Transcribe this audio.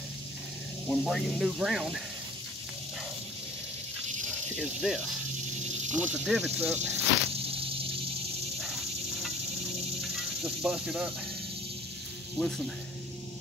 When breaking new ground is this. Once the divot's up, just bust it up with some